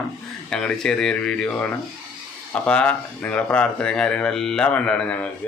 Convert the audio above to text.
ഞങ്ങളുടെ ചെറിയൊരു വീഡിയോ ആണ്. അപ്പോൾ നിങ്ങളുടെ പ്രാർത്ഥനയും കാര്യങ്ങളെല്ലാം വേണ്ടാണ് ഞങ്ങൾക്ക്.